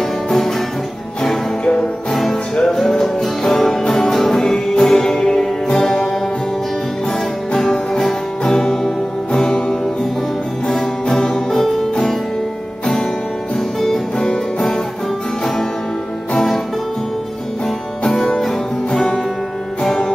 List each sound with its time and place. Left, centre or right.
0.0 s music: centre
1.6 s music: left
2.0 s music: centre
7.1 s music: centre
14.1 s music: centre
16.3 s music: centre
18.4 s music: centre